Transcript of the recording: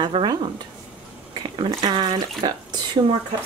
Around. Okay, I'm gonna add about 2 more cups.